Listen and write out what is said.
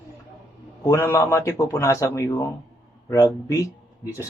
Una mga kamatik, pupunasan mo yung rugby dito.